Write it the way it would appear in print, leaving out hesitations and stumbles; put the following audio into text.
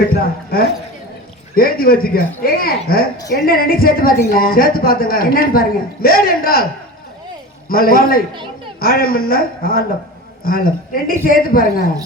ஆ? எழுதி வச்சுக்க. ஏங்க, ஆ? என்ன ரெண்டையும் சேர்த்து பாத்தீங்களா? சேர்த்து பார்த்தங்க. என்னன்னு பாருங்க. மேடு என்றால் மலை, மலை. ஆழம் என்ன? ஆழம். ஆழம். ரெண்டையும் சேர்த்து பாருங்க.